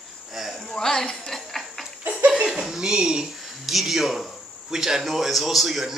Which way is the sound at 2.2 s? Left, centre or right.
Centre.